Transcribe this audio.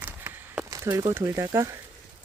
돌고 돌다가.